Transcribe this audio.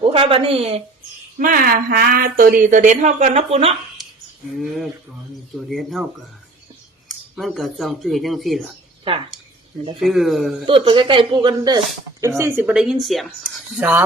ปู่คะ บัดนี้มาหาตัวดีตัวเด็ดเฮาก่อนเนาะปู่เนาะ เออ ตัวนี้ตัวเด็ดเฮาก็ มันก็ต้องซื้อจังซี่ล่ะ ค่ะ นี่แหละค่ะ ซื้อ ตูดไปใกล้ๆ ปู่กันเด้อ เอฟซีสิบ่ได้ยินเสียง